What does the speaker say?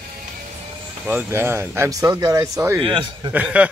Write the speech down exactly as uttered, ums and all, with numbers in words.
Well done. I'm so glad I saw you. Yes.